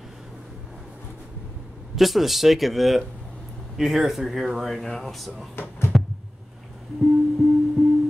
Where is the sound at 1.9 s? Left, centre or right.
Centre.